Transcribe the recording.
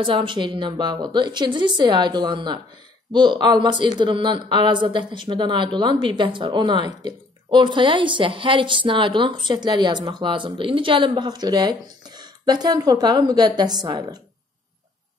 Bacarım şeiri ilə bağlıdır. İkinci hissəyə aid olanlar, bu Almas İldırımdan, Arazla dərdləşmədən aid olan bir bənd var, ona aiddir. Ortaya isə hər ikisinə aid olan xüsusiyyətlər yazmaq lazımdır. İndi gəlin baxaq görək. Vətən torpağı müqəddəs sayılır.